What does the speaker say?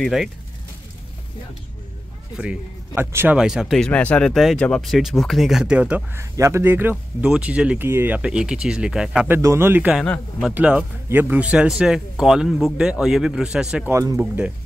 Right, free. अच्छा भाई साहब, तो इसमें ऐसा रहता है जब आप सीट्स बुक नहीं करते हो तो यहाँ पे देख रहे हो दो चीज़ें लिखी है, यहाँ पे एक ही चीज़ लिखा है, यहाँ पे दोनों लिखा है ना, मतलब ये ब्रुसेल्स से कॉलन बुकड है और ये भी ब्रुसेल्स से कॉलन बुकड है।